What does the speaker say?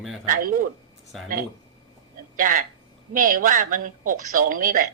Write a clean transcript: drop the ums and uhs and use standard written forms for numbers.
แม่ครับ สายรูด สายรูด จ้าแม่ว่ามัน62นี่แหละ